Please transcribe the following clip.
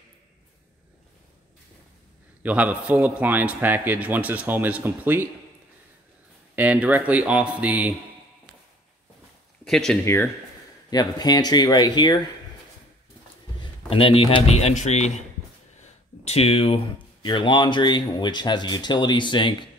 You'll have a full appliance package once this home is complete. And directly off the kitchen here, you have a pantry right here. And then you have the entry to your laundry, which has a utility sink.